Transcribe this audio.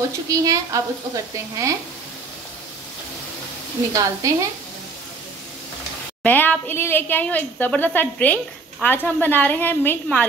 हो चुकी हैं, अब उसको करते हैं, निकालते हैं। मैं आपके लिए लेके आई हूँ एक ज़बरदस्त सा ड्रिंक। आज हम बना रहे हैं मिंट।